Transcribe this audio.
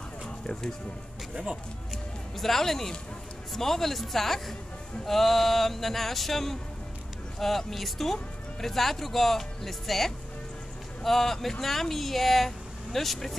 Ja, zdaj snemam. Gremo? Pozdravljeni, smo v Lescah, na našem mestu, pred zadrugo Lesce. Med nami je naš predsednik.